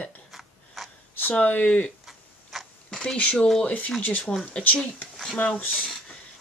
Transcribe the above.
So be sure, if you just want a cheap mouse,